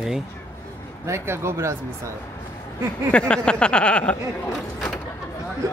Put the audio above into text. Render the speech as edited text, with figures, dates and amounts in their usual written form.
Like a Gobras missile.